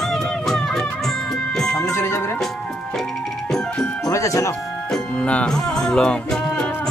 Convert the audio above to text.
সামনে চলে যাবে রে, কলেজ আছে না? না, লং।